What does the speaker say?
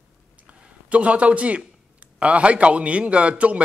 眾所周知，喺舊年嘅中美。